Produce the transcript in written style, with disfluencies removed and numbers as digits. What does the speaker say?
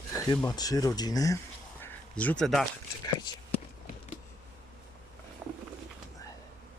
Chyba trzy rodziny. Zrzucę daszek, czekajcie.